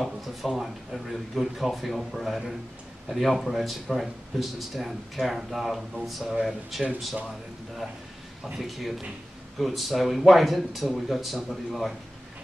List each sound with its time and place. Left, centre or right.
0.0 s speech: centre
8.5 s speech: centre